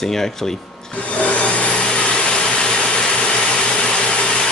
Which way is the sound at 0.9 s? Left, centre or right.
Left.